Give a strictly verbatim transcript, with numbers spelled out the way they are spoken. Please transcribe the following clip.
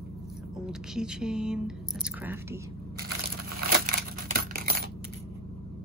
Old keychain. That's crafty.